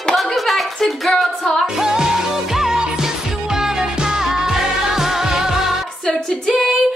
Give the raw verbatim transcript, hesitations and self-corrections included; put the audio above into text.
Welcome back to Girl Talk. Oh, girls just wanna have fun. So today